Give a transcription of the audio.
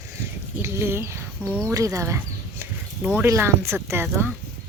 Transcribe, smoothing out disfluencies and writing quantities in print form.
ಇಲ್ಲಿ ಮೂರಿದಾವೆ, ನೋಡಿಲ್ಲ ಅನಿಸುತ್ತೆ ಅದು.